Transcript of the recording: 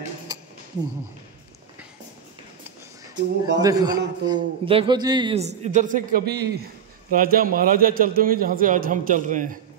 तो वो बाद में बना तो देखो जी, इधर से कभी राजा महाराजा चलते होंगे जहाँ से आज हम चल रहे हैं।